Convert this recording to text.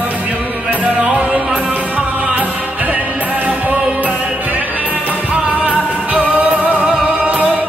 You and all my heart, and I hope I never part. Oh.